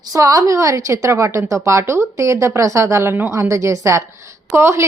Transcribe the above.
స్వామివారి చిత్రపటంతో పాటు తీర్థ ప్రసాదాలను అందజేశారు. కోహ్లీ.